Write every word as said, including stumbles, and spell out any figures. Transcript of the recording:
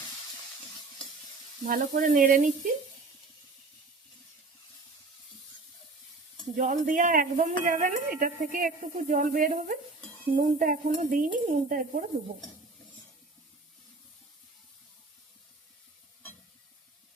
ভালো করে নেড়ে নিচ্ছি। জল দেওয়া একদমই যাবে না, এটার থেকে একটুকু জল বের হবে। নুনটা এখনো দিইনি, নুনটা এরপরে দেবো।